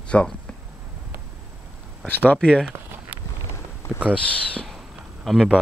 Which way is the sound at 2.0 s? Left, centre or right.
Left.